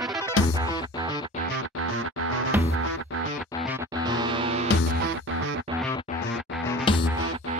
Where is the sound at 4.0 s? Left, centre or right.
Centre.